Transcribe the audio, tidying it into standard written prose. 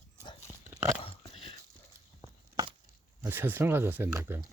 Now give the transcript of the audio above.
아, 새선을 가져왔어야 될 거야.